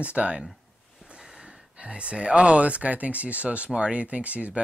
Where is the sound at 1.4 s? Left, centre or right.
Right.